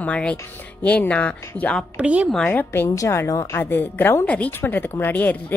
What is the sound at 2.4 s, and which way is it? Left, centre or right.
Speech, left.